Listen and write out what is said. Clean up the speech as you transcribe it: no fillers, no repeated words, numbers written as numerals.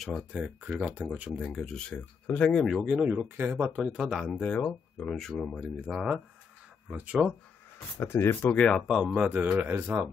저한테 글 같은 거 좀 남겨주세요. 선생님, 여기는 이렇게 해봤더니 더 난데요? 이런 식으로 말입니다. 알았죠? 하여튼 예쁘게 아빠 엄마들 엘사.